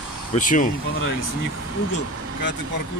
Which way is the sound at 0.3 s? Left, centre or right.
Left.